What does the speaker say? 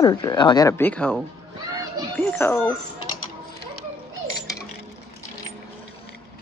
Oh, I got a big hole. Big hole.